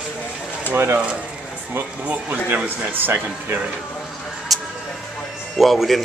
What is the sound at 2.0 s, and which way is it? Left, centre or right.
Speech, right.